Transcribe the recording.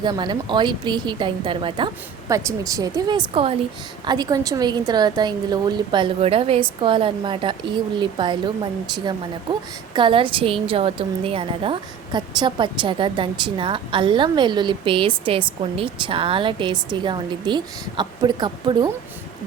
మనం oil pre heat అయిన తర్వాత పచ్చిమిర్చి అయితే వేసుకోవాలి. అది కొంచెం వేగిన తర్వాత ఇందులో ఉల్లిపాయలు కూడా వేసుకోవాలన్నమాట. ఈ ఉల్లిపాయలు మంచిగా మనకు కలర్ చేంజ్ అవుతుంది అనగా కచ్చ పచ్చగా దంచిన అల్లం వెల్లుల్లి పేస్ట్ వేసుకోండి, చాలా టేస్టీగా ఉండిద్ది. అప్పటికప్పుడు.